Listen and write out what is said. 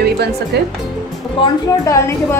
Gravy बन सके। Cornflour डालने के बाद।